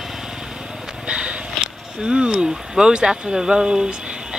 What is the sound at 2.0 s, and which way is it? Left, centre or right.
Speech, right.